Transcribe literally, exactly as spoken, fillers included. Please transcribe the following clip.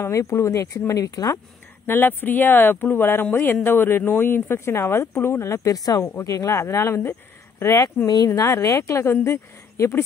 புழு வந்து எக்ஸ்டெண்ட் பண்ணி விற்கலாம். நல்லா ஃப்ரீயாக புழு வளரும் போது எந்த ஒரு நோயும் இன்ஃபெக்ஷன் ஆகாது, புழு நல்லா பெருசாகும். ஓகேங்களா? அதனால் வந்து ரேக் மெயின் தான். ரேக்கில் வந்து எப்படி